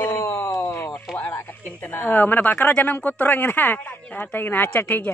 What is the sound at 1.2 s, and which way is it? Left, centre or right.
Speech, left.